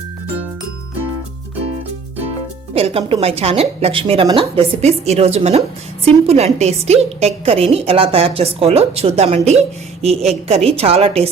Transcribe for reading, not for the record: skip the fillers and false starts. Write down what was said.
Welcome to my channel Lakshmi Ramana recipes. ఈరోజు మనం simple and tasty egg కర్రీని ఎలా తయారు చేసుకోవాలో చూద్దామండి. ఈ ఎగ్ కర్రీ చాలా